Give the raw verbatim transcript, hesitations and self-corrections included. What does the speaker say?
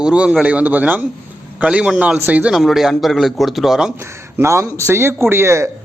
உருவங்களை வந்து பார்த்திங்கன்னா களிமண்ணால் செய்து நம்மளுடைய அன்பர்களுக்கு கொடுத்துட்டு வரோம். நாம் செய்யக்கூடிய.